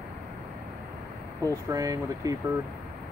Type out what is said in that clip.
Pull string with a keeper.